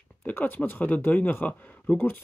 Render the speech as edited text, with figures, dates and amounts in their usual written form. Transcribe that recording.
და კაცმა ცხადად დაინახა, როგორც.